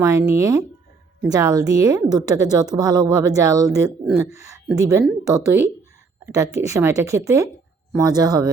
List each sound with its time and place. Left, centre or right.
0.0 s a woman's voice: centre